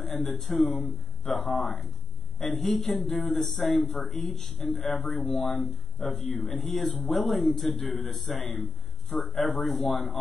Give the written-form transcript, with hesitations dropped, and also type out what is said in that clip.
And the tomb behind. And he can do the same for each and every one of you. And he is willing to do the same for everyone.